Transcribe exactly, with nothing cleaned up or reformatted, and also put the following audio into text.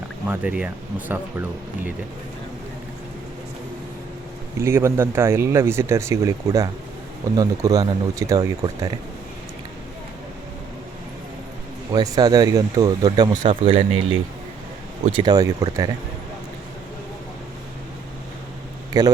ಮಾದರಿಯ ಮುಸಾಫ್ಗಳು ಇಲ್ಲಿದೆ. ಇಲ್ಲಿಗೆ ಬಂದಂಥ ಎಲ್ಲ ವಿಸಿಟರ್ಸಿಗಳಿಗೆ ಕೂಡ ಒಂದೊಂದು ಕುರ್ಆನನ್ನು ಉಚಿತವಾಗಿ ಕೊಡ್ತಾರೆ. ವಯಸ್ಸಾದವರಿಗಂತೂ ದೊಡ್ಡ ಮುಸಾಫ್ಗಳನ್ನೇ ಇಲ್ಲಿ ಉಚಿತವಾಗಿ ಕೊಡ್ತಾರೆ. ಕೆಲವು.